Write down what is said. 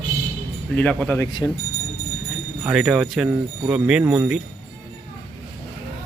লীলাকথা দেখছেন। আর এটা হচ্ছেন পুরো মেন মন্দির।